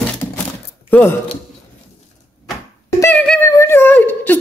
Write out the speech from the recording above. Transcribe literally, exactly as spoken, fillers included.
Ugh. Baby, baby, where'd you hide? Just.